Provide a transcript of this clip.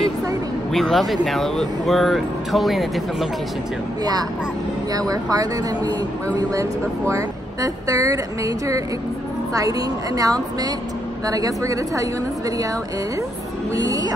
Exciting. We love it now. We're totally in a different location too. Yeah, we're farther than where we lived before. The third major exciting announcement that I guess we're gonna tell you in this video is we